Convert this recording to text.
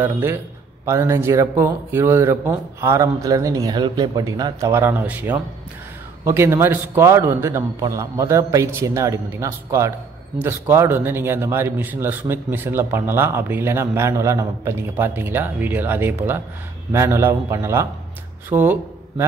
இருந்து 15 ரெப்பும் 20 ரெப்பும் ஆரம்பத்துலேருந்து நீங்கள் ஹெல்ப்லேயே பண்ணிட்டீங்கன்னா தவறான விஷயம். ஓகே, இந்த மாதிரி ஸ்குவாட் வந்து நம்ம பண்ணலாம். மொதல் பயிற்சி என்ன அப்படின்னு பார்த்தீங்கன்னா ஸ்குவாட். இந்த ஸ்குவாட் வந்து நீங்கள் இந்த மாதிரி மிஷினில், ஸ்மித் மிஷினில் பண்ணலாம். அப்படி இல்லைன்னா மேனுவலாக நம்ம இப்போ நீங்கள் பார்த்தீங்களா வீடியோவில் அதே போல் மேனுவலாகவும் பண்ணலாம். ஸோ.